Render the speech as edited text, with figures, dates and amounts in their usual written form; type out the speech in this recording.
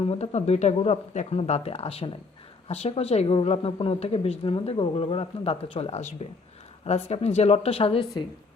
মধ্যে আপনার দুইটা গরু আপনার এখনও দাঁতে আসে নাই। আশা করা যায় এই গরুগুলো আপনার 15 থেকে 20 দিনের মধ্যে গরুগুলো আপনার দাঁতে চলে আসবে। আর আজকে আপনি যে লটটা সাজিয়েছি,